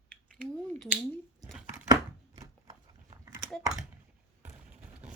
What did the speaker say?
오, 너무 예쁘다. 끝.